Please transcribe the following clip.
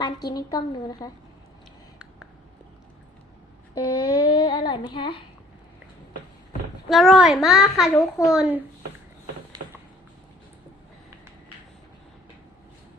ปานกินให้กล้องดูนะคะ เออ อร่อยไหมคะ อร่อยมากค่ะทุกคน